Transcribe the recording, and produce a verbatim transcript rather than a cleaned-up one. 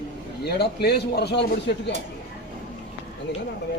ఏడ ప్లేస్ వర్షాలు పడి సెట్ కాదు, అందుకని ఆడ.